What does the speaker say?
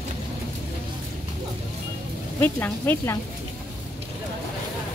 Wait lang, wait lang.